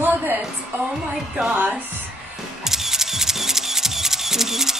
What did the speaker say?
Love it. Oh my gosh.